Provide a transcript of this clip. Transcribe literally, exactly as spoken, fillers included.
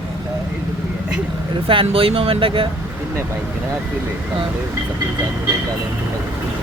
ഒരു fan boy moment ഒക്കെ. പിന്നെ ഭയങ്കര ഹാപ്പി അല്ലേ? നമ്മള് സത്യൻ സാറിന്റെ ലാലേട്ടന്റെ.